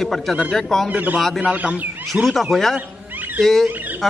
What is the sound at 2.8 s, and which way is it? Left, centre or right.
Cat, right.